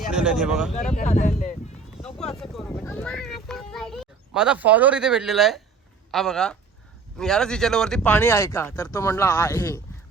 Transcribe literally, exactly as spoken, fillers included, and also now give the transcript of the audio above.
हे बघा. माझा फॉलोअर इथे भेटलेला आहे. हा बघा, मी यालाच विचारलं वरती पाणी आहे का, तर तो म्हणला आहे.